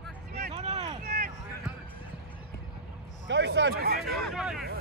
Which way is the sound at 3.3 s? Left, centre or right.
Right.